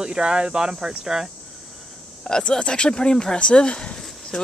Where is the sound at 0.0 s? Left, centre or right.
Right.